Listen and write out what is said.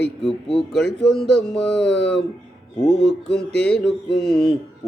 பூக்கள் சொந்தம்மா, பூவுக்கும் தேனுக்கும்.